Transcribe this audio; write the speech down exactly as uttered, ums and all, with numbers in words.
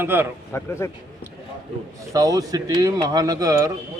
Nagar south city Mahanagar.